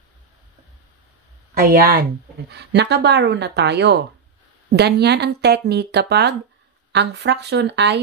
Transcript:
Ayan. Nakaborrow na tayo. Ganyan ang technique kapag ang fraction ay